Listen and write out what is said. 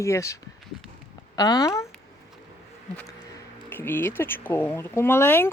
Єш. А? Квіточку, таку маленьку.